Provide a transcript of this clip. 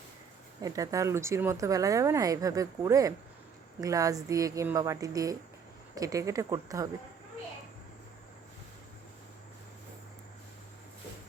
এটা তো আর লুচির মতো বেলা যাবে না, এইভাবে করে গ্লাস দিয়ে কিংবা বাটি দিয়ে কেটে কেটে করতে হবে।